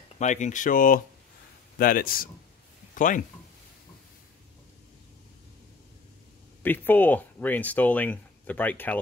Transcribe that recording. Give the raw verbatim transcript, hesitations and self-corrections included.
Making sure that it's clean. Before reinstalling the brake caliper.